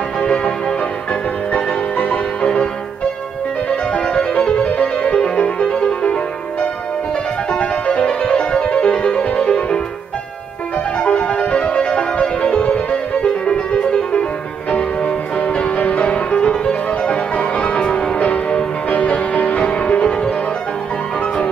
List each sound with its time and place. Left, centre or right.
0.2 s music: left
3.9 s music: left
7.5 s music: left
11.0 s music: left
15.4 s music: left